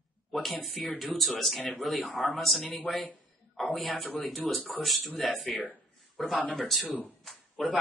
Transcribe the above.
What can fear do to us? Can it really harm us in any way? All we have to really do is push through that fear. What about number two? What about